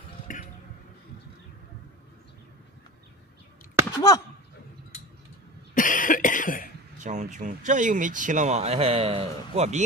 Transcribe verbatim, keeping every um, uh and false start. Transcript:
什么？将军，这又没棋了吗？哎，过兵。